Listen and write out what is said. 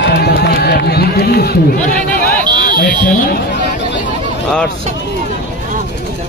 8।